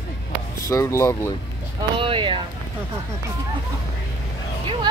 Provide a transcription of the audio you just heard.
So lovely. Oh, yeah. You're